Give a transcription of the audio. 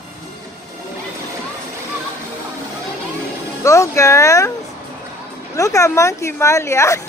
Go, girls! Look at Monkey Malia.